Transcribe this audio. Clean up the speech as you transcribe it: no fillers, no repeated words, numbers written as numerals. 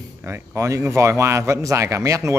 Đấy, có những vòi hoa vẫn dài cả mét luôn.